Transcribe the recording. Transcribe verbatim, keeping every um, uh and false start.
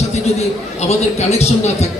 সাথে যদি আমাদের কানেকশন না থাকতো।